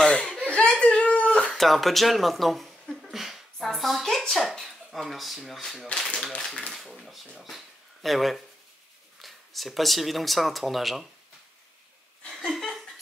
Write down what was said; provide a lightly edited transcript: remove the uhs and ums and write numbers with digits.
J'en ai toujours. T'as un peu de gel maintenant. Ça sent le ketchup. Oh merci, merci, merci, merci, merci, merci. Eh ouais. C'est pas si évident que ça un tournage, hein.